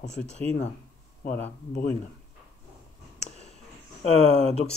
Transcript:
En feutrine, voilà, brune. Donc